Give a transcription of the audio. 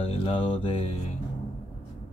Del lado de.